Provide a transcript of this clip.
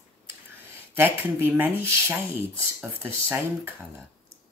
There can be many shades of the same colour.